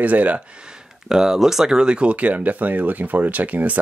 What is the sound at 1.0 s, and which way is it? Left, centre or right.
Speech, centre.